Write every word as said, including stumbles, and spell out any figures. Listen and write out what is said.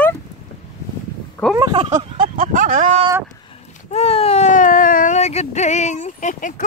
Kom maar gauw. Ah, lekker ding.